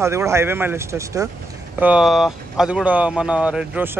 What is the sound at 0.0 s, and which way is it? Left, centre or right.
Speech, centre.